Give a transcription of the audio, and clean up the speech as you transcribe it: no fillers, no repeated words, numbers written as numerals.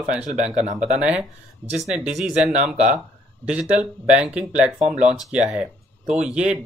Financial bank का नाम बताना है जिसने डिजीजेन नाम का digital banking platform launch किया है। तो ये